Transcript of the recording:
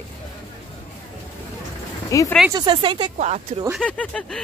Em frente ao 64.